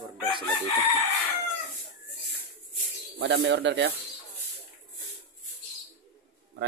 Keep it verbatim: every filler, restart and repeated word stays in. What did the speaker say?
Order sila dito. Madam, may order kayo?